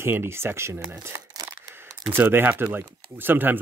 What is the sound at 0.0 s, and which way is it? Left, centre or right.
Speech, right.